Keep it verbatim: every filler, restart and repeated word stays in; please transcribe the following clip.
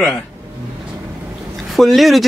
Fully.